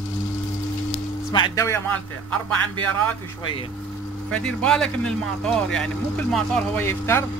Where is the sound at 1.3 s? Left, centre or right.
Centre.